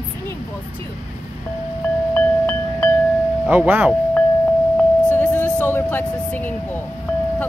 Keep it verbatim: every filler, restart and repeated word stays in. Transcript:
Singing bowls too. Oh, wow. So this is a solar plexus singing bowl.